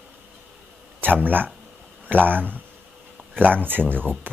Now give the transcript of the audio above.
ชำระ ล้างสิ่งสกป